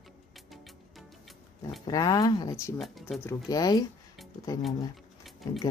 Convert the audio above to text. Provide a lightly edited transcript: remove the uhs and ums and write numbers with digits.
Dobra, lecimy do drugiej. Tutaj mamy.